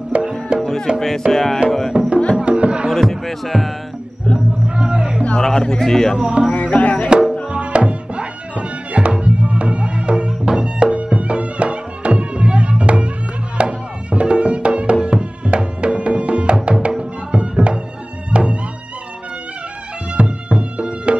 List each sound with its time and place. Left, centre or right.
0.1 s music: right
0.9 s speech: centre
2.3 s music: right
2.9 s speech: centre
4.6 s music: right
5.4 s speech: centre
6.1 s music: right
6.5 s music: left
7.4 s music: right
20.2 s music: right